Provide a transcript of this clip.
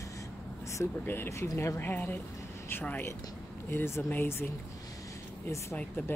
Super good. If you've never had it, try it. It is amazing. It's like the best.